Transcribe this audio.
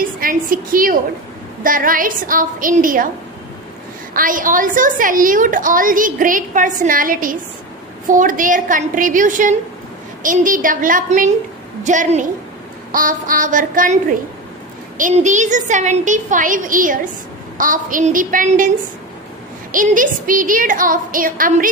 And secured the rights of India. I also salute all the great personalities for their contribution in the development journey of our country in these 75 years of independence. In this period of Amrit.